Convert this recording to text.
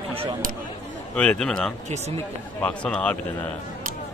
Şu anda. Öyle değil mi lan? Kesinlikle. Baksana harbiden ha.